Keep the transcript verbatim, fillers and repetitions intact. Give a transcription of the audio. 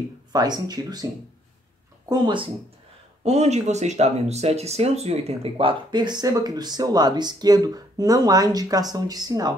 Faz sentido sim. Como assim? Onde você está vendo setecentos e oitenta e quatro, perceba que do seu lado esquerdo não há indicação de sinal.